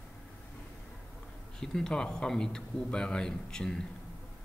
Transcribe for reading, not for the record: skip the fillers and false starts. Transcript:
Хэдэн тоо авахаа мэдэхгүй байгаа юм чинь.